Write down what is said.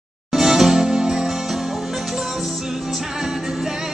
Hold me closer, tiny.